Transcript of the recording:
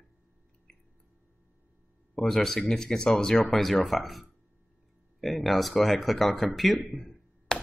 What was our significance level? 0.05. Okay, now let's go ahead and click on compute.